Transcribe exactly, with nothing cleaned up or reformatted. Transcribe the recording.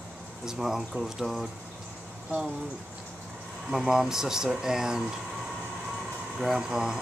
This is my uncle's dog. Um, my mom's sister and grandpa.